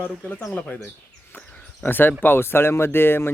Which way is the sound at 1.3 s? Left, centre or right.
Left.